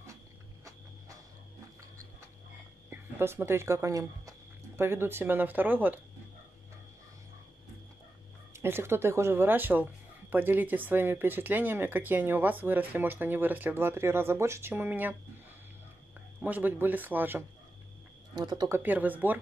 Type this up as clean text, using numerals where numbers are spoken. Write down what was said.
Посмотреть, как они поведут себя на второй год. Если кто-то их уже выращивал, поделитесь своими впечатлениями, какие они у вас выросли. Может, они выросли в 2-3 раза больше, чем у меня. Может быть, были слаже. Вот это только первый сбор.